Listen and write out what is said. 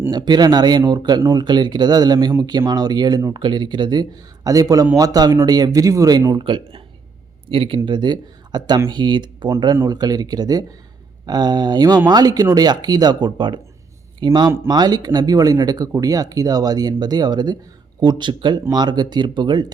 பிற நிறைய நூல்கள் இருக்கிறது. அதில் மிக முக்கியமான ஒரு 7 நூல்கள் இருக்கிறது. அதே போல் முவாத்தாவினுடைய விரிவுரை நூல்கள் இருக்கின்றது. அத்தம்ஹீத் போன்ற நூல்கள் இருக்கிறது. இமாம் மாலிக்கினுடைய அக்கீதா கோட்பாடு, இமாம் மாலிக் நபி வழி நடக்கக்கூடிய அக்கீதாவாதி என்பதை அவரது கூற்றுக்கள், மார்க்க தீர்ப்புகள்,